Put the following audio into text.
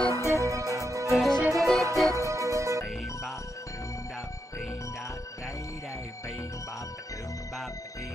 Bop, doom, da, dee, da, day, day, bee, bop, doom, bop, dee.